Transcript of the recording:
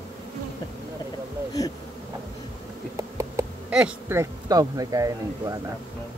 Estrikto na kay ning kuan.